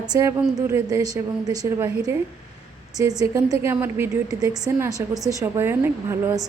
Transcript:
কাছে এবং দূরে, দেশ এবং দেশের বাহিরে যে যেখান থেকে আমার ভিডিওটি দেখছেন, আশা করছি সবাই অনেক ভালো আছেন।